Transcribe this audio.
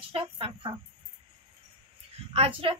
Ajrak kantha, Ajrak.